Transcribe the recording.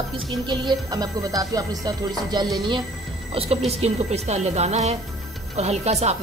आपकी स्किन के लिए। अब मैं आपको बताती हूँ, आपने इस तरह थोड़ी सी जेल लेनी है और उसको अपनी स्किन के ऊपर इस तरह लगाना है और हल्का सा आपने।